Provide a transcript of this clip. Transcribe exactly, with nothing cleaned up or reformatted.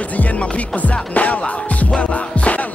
And my people's out in L I. Well, I, L.